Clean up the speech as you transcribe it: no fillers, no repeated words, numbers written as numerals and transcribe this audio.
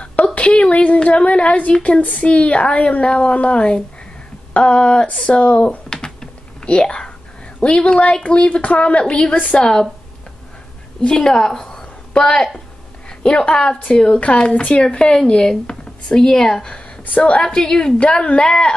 Okay, ladies and gentlemen, as you can see, I am now online. So, yeah. Leave a like, leave a comment, leave a sub. You know, but you don't have to, because it's your opinion. So, yeah. So, after you've done that,